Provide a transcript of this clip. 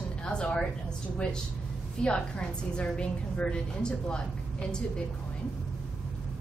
As art as to which fiat currencies are being converted into Bitcoin.